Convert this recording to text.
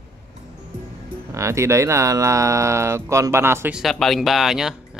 Thì đấy là con Panasonic CH303 nhá.